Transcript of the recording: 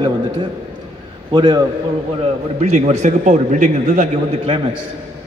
வந்துட்டு ஒரு ஒரு ஒரு பில்டிங், ஒரு செகப்பாக ஒரு பில்டிங் இருந்தது. அங்கே வந்து கிளைமேக்ஸ்.